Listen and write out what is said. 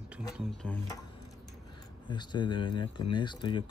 Este debería con esto, yo.